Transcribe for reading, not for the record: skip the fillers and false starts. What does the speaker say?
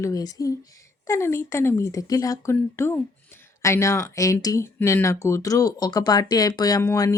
వేసి తనని తన మీదకి లాక్కుంటూ, అయినా ఏంటి నేను నా కూతురు ఒక పార్టీ అయిపోయాము అని.